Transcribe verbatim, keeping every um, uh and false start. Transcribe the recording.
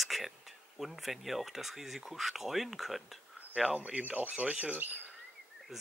Kennt und wenn ihr auch das Risiko streuen könnt, ja, um eben auch solche